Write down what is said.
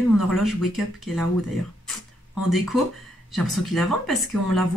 Mon horloge Wake Up qui est là-haut d'ailleurs, en déco. J'ai l'impression qu'il la vend parce qu'on la voit.